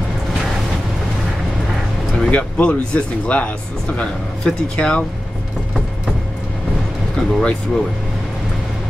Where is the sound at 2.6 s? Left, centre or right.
Left.